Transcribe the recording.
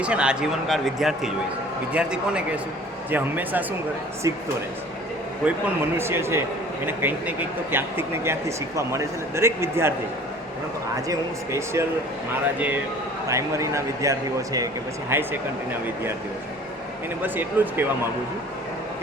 છે ને, આજીવનકાળ વિદ્યાર્થી જ હોય છે. વિદ્યાર્થી કોને કહેશું? જે હંમેશા શું કરે? શીખતો રહે છે. કોઈ પણ મનુષ્ય છે એને કંઈક ને કંઈક તો ક્યાંકથી ને ક્યાંકથી શીખવા મળે છે. એટલે દરેક વિદ્યાર્થી, પરંતુ આજે હું સ્પેશિયલ મારા જે પ્રાઇમરીના વિદ્યાર્થીઓ છે કે પછી હાઈ સેકન્ડરીના વિદ્યાર્થીઓ છે, એને બસ એટલું જ કહેવા માગું છું.